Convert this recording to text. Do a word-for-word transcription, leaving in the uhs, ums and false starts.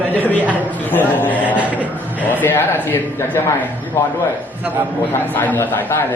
จะมีอาชีพ โอ้เสียอาร์ตอาชีพจากเชียงใหม่พี่พรด้วย ครับผม โอ้ทั้งสายเหนือสายใต้เลย.